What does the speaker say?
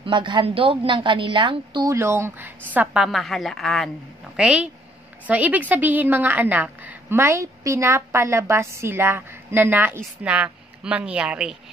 Maghandog ng kanilang tulong sa pamahalaan. Okay? So, ibig sabihin mga anak, may pinapalabas sila na nais na mangyari.